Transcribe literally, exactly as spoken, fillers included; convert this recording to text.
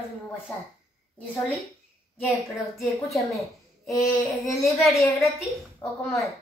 En WhatsApp. ¿Y Solí? Ya, pero sí, escúchame, eh, ¿el delivery es gratis o cómo es?